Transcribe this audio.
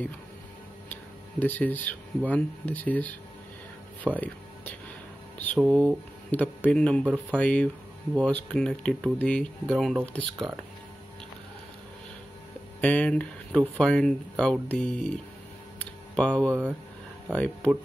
This is 1, this is 5. So the pin number 5 was connected to the ground of this card. And to find out the power, I put